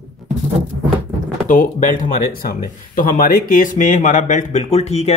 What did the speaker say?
तो बेल्ट हमारे सामने। तो हमारे केस में हमारा बेल्ट बिल्कुल ठीक है।